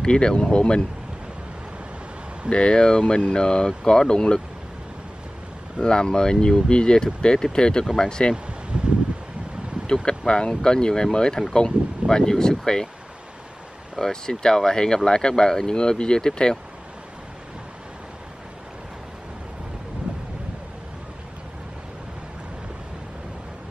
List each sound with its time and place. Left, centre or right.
0.0 s speech: left
2.5 s speech: left
5.8 s speech: left
8.7 s a sound: right
10.0 s speech: left
14.0 s speech: centre